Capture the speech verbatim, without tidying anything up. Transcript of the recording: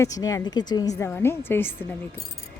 వచ్చినాయి, అందుకే చూపించుదామని చూపిస్తున్నా మీకు.